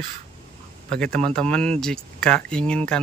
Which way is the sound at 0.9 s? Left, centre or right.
Centre.